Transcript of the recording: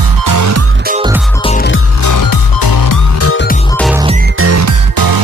(no speech)